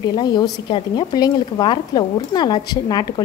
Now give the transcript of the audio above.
இப்படியெல்லாம் யோசிக்காதீங்க. பிள்ளைங்களுக்கு வாரத்தில் ஒரு நாளாச்சு நாட்டுக்கோழி.